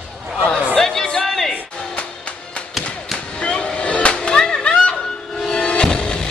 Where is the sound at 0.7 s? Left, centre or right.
Centre.